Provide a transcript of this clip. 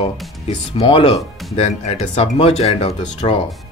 is smaller than at the submerged end of the straw.